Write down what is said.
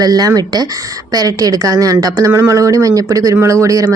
എല്ലാം ഇട്ട് പുരട്ടിയെടുക്കാവുന്നതാണ് കേട്ടോ. അപ്പോൾ നമ്മൾ മുളക് പൊടി, മഞ്ഞൾപ്പൊടി, കുരുമുളക് പൊടി, ഗരം